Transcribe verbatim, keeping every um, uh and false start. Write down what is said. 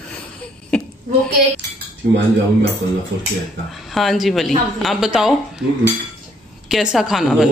वो cake. Ci mangia una con la forchetta. हाँ जी वली, आप बताओ Mm-mm. कैसा खाना बना?